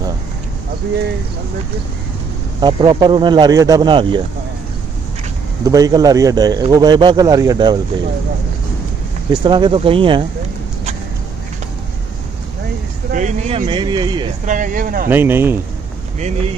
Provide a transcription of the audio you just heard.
अब ये मतलब कि अब प्रॉपर उन्होंने लारी अड्डा बना दिया। दुबई का लारी अड्डा है, गुबैबा का लारी अड्डा है बल्कि। इस तरह के तो कई हैं। कहीं नहीं है, मेन यही है। इस तरह का ये बना। नहीं नहीं, मेन यही।